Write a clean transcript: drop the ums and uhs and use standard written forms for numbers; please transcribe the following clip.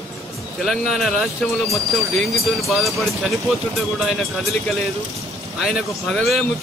తెలంగాణ రాష్ట్రంలో మొత్తం డెంగ్యూతో బాధపడి చనిపోతుంటే కూడా ఆయన కదలిక లేదు. ఆయనకు పదవే ముఖ్యం.